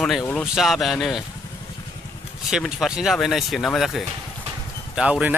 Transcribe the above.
हनै अलमस्ट जाबायानो, 70% जाबाय नायसिगोन ना मा जाखो। दा हरै।